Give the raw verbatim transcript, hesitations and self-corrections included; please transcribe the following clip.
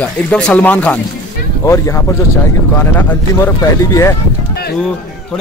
एकदम सलमान खान। और यहाँ पर जो चाय की दुकान है ना, अंतिम और पहली भी है, तो थोड़े।